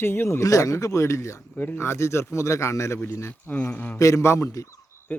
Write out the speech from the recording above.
ചെയ്യൊന്നുമില്ല? ഇല്ല, ഞങ്ങൾക്ക് പേടിയില്ല. ആദ്യം ചെറുപ്പം മുതലേ കാണണല്ലേ പുലിനെ. പെരുമ്പാമ്പുണ്ട്.